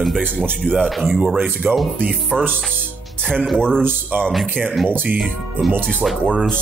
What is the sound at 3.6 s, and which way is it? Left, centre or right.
Music, centre.